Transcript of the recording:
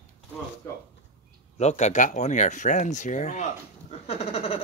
Come on, let's go. Look, I got one of your friends here. Come on.